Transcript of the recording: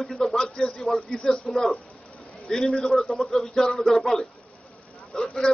కింద మార్చేసి వాళ్ళు తీసేసుకున్నారు. దీని మీద కూడా సమగ్ర విచారణ జరపాలి. కలెక్టర్ గారు.